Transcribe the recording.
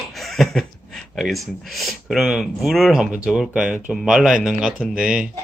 알겠습니다. 그러면 물을 한번 줘볼까요? 좀 말라 있는 것 같은데.